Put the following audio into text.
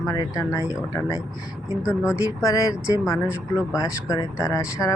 আমার এটা নাই, ওটা নাই। কিন্তু নদীর পাড়ের যে মানুষগুলো বাস করে তারা সারা।